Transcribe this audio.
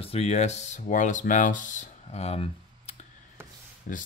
3S wireless mouse. This